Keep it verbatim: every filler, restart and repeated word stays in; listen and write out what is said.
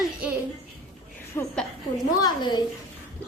เอง แบบคุณมั่วเลย